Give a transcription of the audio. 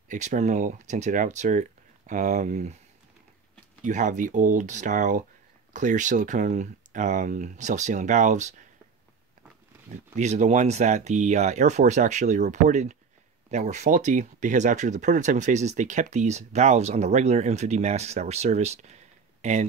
Experimental tinted outsert. You have the old style clear silicone self-sealing valves. These are the ones that the Air Force actually reported that were faulty, because after the prototyping phases, they kept these valves on the regular M50 masks that were serviced, and